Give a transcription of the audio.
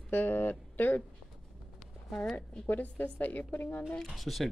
The third part, what is this that you're putting on there? It's the St.